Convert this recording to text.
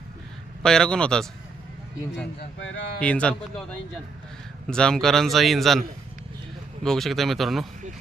पैरा कोण होताच? इंजान. जामकरांचा इंजान बघू शकता मित्रांनो.